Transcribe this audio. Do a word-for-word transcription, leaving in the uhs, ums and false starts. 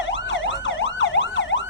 (no speech)